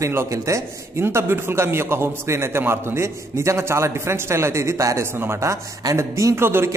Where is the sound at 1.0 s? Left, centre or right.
Right.